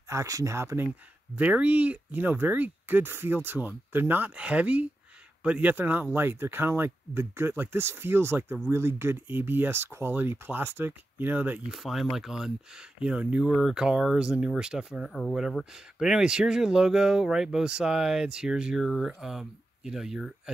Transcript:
action happening. Very, you know, very good feel to them. They're not heavy, but yet they're not light. They're kind of like the good, like this feels like the really good ABS quality plastic, you know, that you find like on, you know, newer cars and newer stuff or whatever. But anyways, here's your logo, right? Both sides. Here's your, you know, your